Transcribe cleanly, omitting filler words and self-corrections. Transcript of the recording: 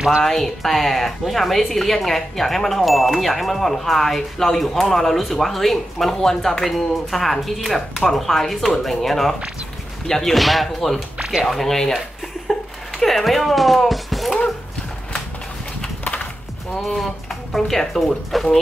ไวแต่นุชาไม่ได้ซีเรียสไงอยากให้มันหอมอยากให้มันผ่อนคลายเราอยู่ห้องนอนเรารู้สึกว่าเฮ้ยมันควรจะเป็นสถานที่ที่แบบผ่อนคลายที่สุดอะไรอย่างเงี้ยเนาะ ยับเยินมากทุกคนแกะออกยังไงเนี่ย แกะไม่ออก ต้องแกะตูดตรงนี้